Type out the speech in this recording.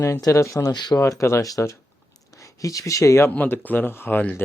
Enteresanı şu arkadaşlar. Hiçbir şey yapmadıkları halde.